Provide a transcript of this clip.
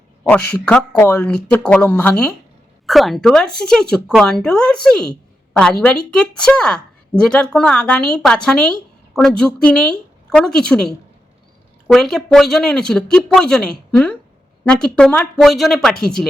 অশিক্ষা, call লিখতে কলম ভাঙে। কন্ট্রোভার্সি চাইছো? কন্ট্রোভার্সি? পারিবারিক কেচ্ছা, যেটার কোনো আগা নেই, পাছা নেই, কোনো যুক্তি নেই, কোনো কিছু নেই। কোয়েলকে প্রয়োজনে এনেছিল। কি প্রয়োজনে? নাকি তোমার প্রয়োজনে পাঠিয়েছিলে?